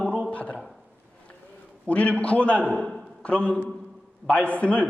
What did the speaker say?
받으라. 우리를 구원하는 그런 말씀을.